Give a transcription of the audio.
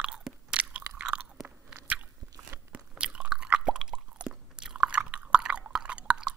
(no speech)